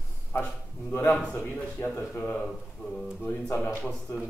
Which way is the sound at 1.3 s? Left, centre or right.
Left.